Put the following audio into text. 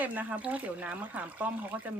นะคะ เพราะเดี๋ยวน้ำมะขามป้อมเขาก็จะ